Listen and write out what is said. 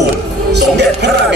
สมเด็จพระรา